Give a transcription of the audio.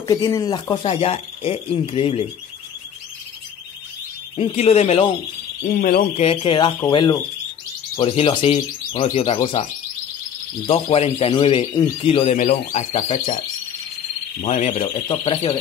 Que tienen las cosas ya es increíble. Un kilo de melón, un melón que es que da asco verlo, por decirlo así, por no decir otra cosa. 2,49 un kilo de melón a esta fecha. Madre mía, pero estos precios.